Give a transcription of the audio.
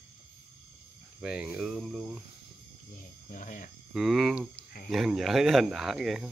Vàng ươm luôn. Ngon ha. Ừ, nhìn nhở lên đã kìa.